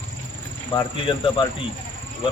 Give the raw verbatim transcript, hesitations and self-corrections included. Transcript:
Bharatiya Janata party.